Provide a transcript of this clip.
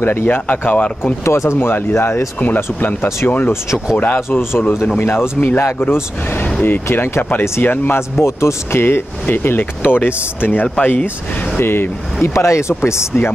Lograría acabar con todas esas modalidades como la suplantación, los chocorazos o los denominados milagros, que eran que aparecían más votos que electores tenía el país, y para eso, pues, digamos,